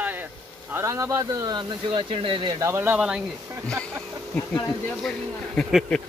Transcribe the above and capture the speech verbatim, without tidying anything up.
ఔరంగాబాద్ నుంచి వచ్చిండు. ఇది డబల్ డబల్ అంగి. అక్కడ జైపూర్.